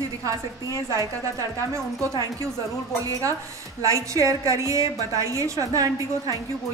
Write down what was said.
दिखा सकती हैं जायका का तड़का में, उनको thank you ज़रूर बोलिएगा। लाइक शेयर करिए, बताइए श्रद्धा आंटी को thank you.